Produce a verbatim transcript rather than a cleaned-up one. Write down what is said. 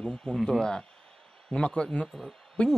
Algún punto a... No me acuerdo, no,